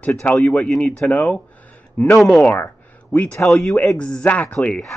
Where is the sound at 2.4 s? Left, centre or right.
Left.